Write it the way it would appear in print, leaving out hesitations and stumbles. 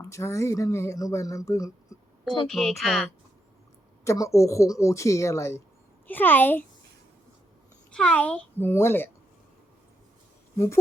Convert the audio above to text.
ใช่นั่นไงอนุบาลน้ำผึ้ง โอเคค่ะ จะมาโอคงโอเคอะไร ใคร ใคร หนูแหละ หนูพู